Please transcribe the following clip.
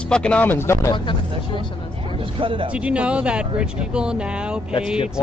Fucking almonds, don't it? What kind of situation is Just cut it out. Did you know that rich people now pay